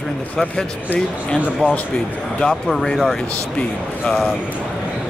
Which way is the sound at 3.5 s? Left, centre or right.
Centre.